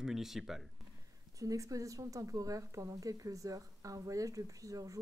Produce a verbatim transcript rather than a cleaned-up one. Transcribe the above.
Municipal. D'une exposition temporaire pendant quelques heures à un voyage de plusieurs jours.